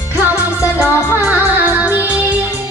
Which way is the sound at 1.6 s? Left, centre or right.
Right.